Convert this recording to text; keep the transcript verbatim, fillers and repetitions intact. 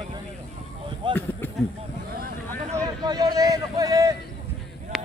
No juegue.